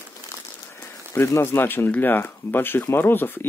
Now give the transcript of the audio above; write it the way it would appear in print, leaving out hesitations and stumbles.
Предназначен для больших морозов.